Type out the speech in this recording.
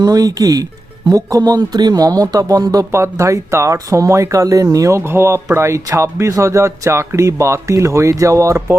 কি মুখ্যমন্ত্রী মমতা বন্দ্যোপাধ্যায় তার সময়কালে নিয়োগ হওয়া প্রায় 26,000 চাকরি বাতিল হয়ে যাওয়ার পর।